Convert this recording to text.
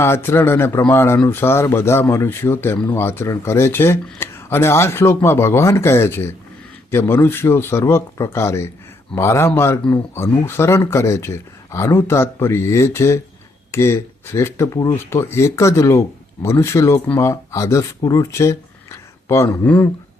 આચરણ અને પ્રમાણ અનુસાર બધા મનુષ્યો તેમનું આચરણ કરે છે. અને આ શ્લોકમાં ભગવાન કહે છે કે મનુષ્યો સર્વ પ્રકારે મારા માર્ગનું અનુસરણ કરે છે. આનું તાત્પર્ય એ છે કે શ્રેષ્ઠ પુરુષ તો એક જ લોક, મનુષ્ય લોકમાં આદર્શ પુરુષ છે, પણ હું